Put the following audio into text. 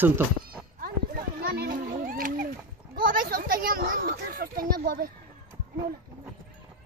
ስንተው? ጎቤ ሶስተኛ፣ ምንም ብትል ሶስተኛ ጎቤ። እኔ ሁለተኛ።